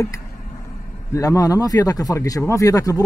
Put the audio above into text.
للأمانة ما في ذاك الفرق يا شباب، ما في ذاك البرود.